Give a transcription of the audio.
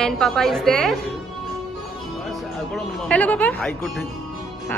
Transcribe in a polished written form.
And Papa is there. Hello, Papa. High Court.